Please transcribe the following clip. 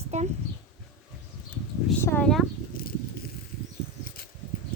Şöyle.